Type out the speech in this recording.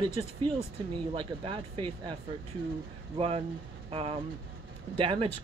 It just feels to me like a bad faith effort to run damage.